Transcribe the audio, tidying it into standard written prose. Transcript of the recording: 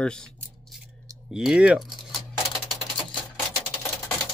Yeah.